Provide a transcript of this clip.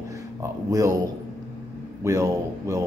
will